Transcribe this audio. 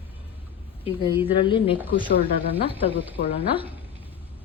ಈಗ ಇದರಲ್ಲಿ ನೆಕ್ಕು ಶೋಲ್ಡರನ್ನು ತೆಗೆದುಕೊಳ್ಳೋಣ.